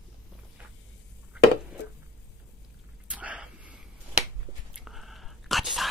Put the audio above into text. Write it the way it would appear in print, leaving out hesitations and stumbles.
같이 살.